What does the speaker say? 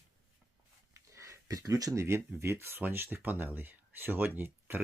Підключений він від сонячних панелей. Сьогодні